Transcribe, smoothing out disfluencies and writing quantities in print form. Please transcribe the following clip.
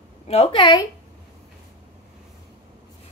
Okay.